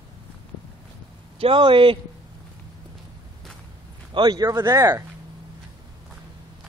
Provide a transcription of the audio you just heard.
Joey! Oh, you're over there.